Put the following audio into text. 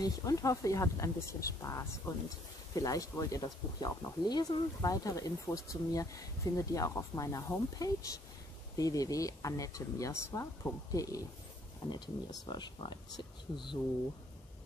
Und hoffe, ihr hattet ein bisschen Spaß und vielleicht wollt ihr das Buch ja auch noch lesen. Weitere Infos zu mir findet ihr auch auf meiner Homepage www.annettemierswa.de. Annette Mierswa schreibt sich so.